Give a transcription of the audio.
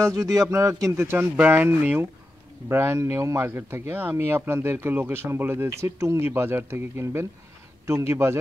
যদি আপনারা কিনতে চান brand new market থেকে, আমি আপনাদেরকে লোকেশন বলে দিচ্ছি, টঙ্গী বাজার থেকে কিনবেন। টঙ্গী বাজার।